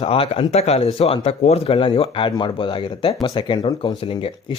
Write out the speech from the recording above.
ಅಂಥ ಕಾಲೇಜಸ್ಸು, ಅಂಥ ಕೋರ್ಸ್ಗಳನ್ನ ನೀವು ಆ್ಯಡ್ ಮಾಡ್ಬೋದಾಗಿರುತ್ತೆ ನಿಮ್ಮ ಸೆಕೆಂಡ್ ರೌಂಡ್ ಕೌನ್ಸಿಲಿಂಗ್ಗೆ.